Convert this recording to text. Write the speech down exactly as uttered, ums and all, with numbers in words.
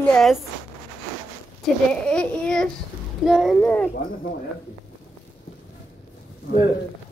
Yes. Today is the